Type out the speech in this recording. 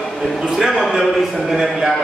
दुसऱ्या मजल्यावरील संगणक लॅब.